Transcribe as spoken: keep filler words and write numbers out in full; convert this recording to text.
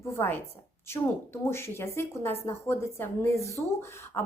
Відбувається. Чому? Тому що язик у нас знаходиться внизу.